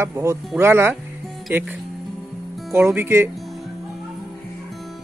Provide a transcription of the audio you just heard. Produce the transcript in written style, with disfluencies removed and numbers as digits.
बहुत पुराना एक करबी के।